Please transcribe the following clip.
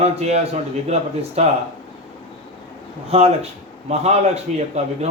మనం చేయాల్సిన విగ్రహ ప్రతిష్ట మహాలక్ష్మి యొక్క విగ్రహం.